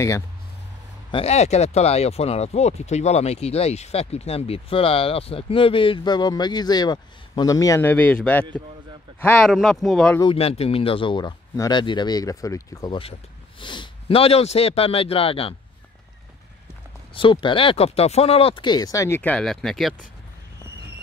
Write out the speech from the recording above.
Igen. El kellett találja a fonalat. Volt itt, hogy valamelyik így le is feküdt, nem bírt föláll, azt mondják, növésbe van, meg izé van. Mondom, milyen növésbe? 3 nap múlva úgy mentünk, mint az óra. Na, Redire végre fölütjük a vasat. Nagyon szépen megy, drágám. Szuper, elkapta a fonalat, kész, ennyi kellett neki.